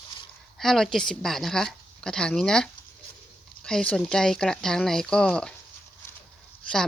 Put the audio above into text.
570 บาทนะคะ กระถางนี้นะ ใครสนใจกระถางไหนก็ สา